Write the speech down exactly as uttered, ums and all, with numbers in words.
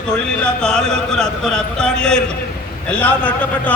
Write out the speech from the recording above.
തൊഴിലില്ലാത്ത ആളുകൾക്ക് ഒരു ഒരു അത്താണിയായിരുന്നു. എല്ലാം നഷ്ടപ്പെട്ട.